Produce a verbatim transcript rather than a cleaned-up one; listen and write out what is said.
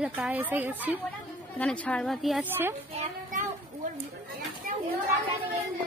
প্রায় এসে গেছি, এখানে ঝাড়বাতি আছে।